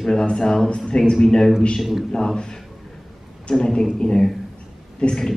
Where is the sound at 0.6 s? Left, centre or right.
Left.